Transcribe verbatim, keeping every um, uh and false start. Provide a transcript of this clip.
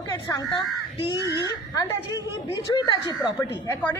सांगता ती ही आनी ताजी ही बिचूय ताची प्रॉपर्टी एकॉर्डिंग.